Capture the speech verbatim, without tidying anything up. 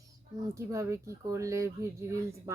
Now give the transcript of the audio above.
কীভাবে কী করলে রিলস।